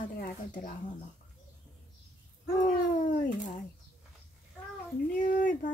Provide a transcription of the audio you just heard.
Drága dráma. Ajaj. Jaj.